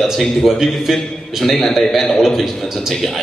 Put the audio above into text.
Jeg tænkte, det kunne være virkelig fedt, hvis man en eller anden dag vandt Orla-prisen, men så tænkte jeg, ej,